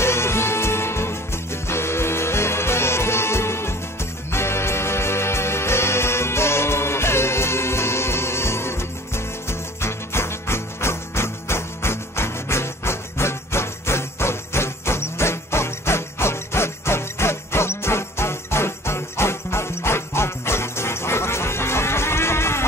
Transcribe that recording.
(no speech)